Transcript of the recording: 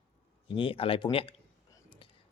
อย่างนี้อะไรพวกเนี้ย